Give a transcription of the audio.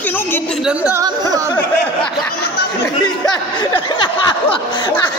Kinugid, dandahan man. Baka matapos.